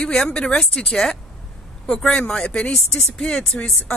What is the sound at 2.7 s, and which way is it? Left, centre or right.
Speech, centre.